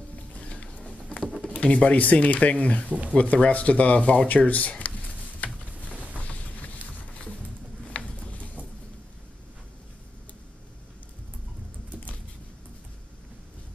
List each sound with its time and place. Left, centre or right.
0.4 s mechanisms: left
1.4 s speech: left
2.9 s speech: right
3.2 s a sound: left